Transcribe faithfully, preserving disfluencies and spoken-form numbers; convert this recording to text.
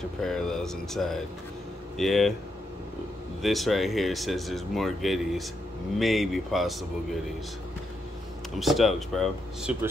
Parallels inside. Yeah, this right here says there's more goodies. Maybe possible goodies. I'm stoked, bro. Super.